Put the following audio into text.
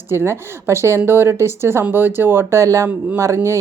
പക്ഷേ എന്തോ ഒരു ട്വിസ്റ്റ് സംഭവിച്ച് ഓട്ടോ എല്ലാം മറിഞ്ഞ്.